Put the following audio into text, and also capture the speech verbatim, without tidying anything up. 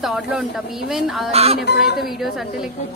థాట్లో ఉంటాం. ఈవెన్ నేను ఎప్పుడైతే వీడియోస్ అంటే లైక్.